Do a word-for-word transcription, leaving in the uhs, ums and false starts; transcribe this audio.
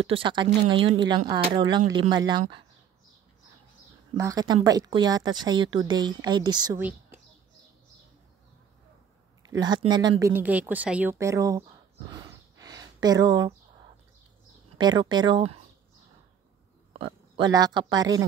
Ito sa kanya ngayon, ilang araw lang, lima lang. Bakit ang bait ko yata sa'yo today, ay this week? Lahat na lang binigay ko sa'yo, pero, pero, pero, pero, wala ka pa rin.